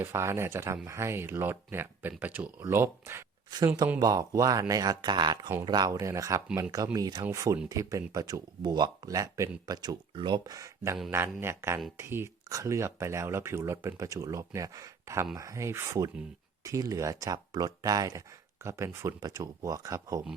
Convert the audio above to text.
ฟ้าเนี่ยจะทำให้รถเนี่ยเป็นประจุลบ ซึ่งต้องบอกว่าในอากาศของเราเนี่ยนะครับ มันก็มีทั้งฝุ่นที่เป็นประจุบวกและเป็นประจุลบ ดังนั้นเนี่ยการที่เคลือบไปแล้วแล้วผิวรถเป็นประจุลบเนี่ยทำให้ฝุ่นที่เหลือจับรถได้เนี่ยก็เป็นฝุ่นประจุบวกครับผม